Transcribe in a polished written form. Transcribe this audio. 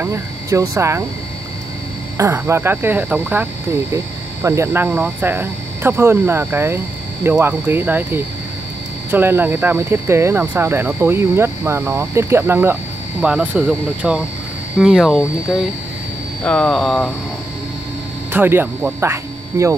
Chiếu sáng và các cái hệ thống khác thì cái phần điện năng nó sẽ thấp hơn là cái điều hòa không khí đấy, thì cho nên là người ta mới thiết kế làm sao để nó tối ưu nhất và nó tiết kiệm năng lượng và nó sử dụng được cho nhiều những cái thời điểm của tải, nhiều.